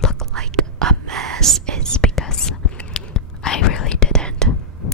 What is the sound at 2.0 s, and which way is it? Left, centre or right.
Whispering, left.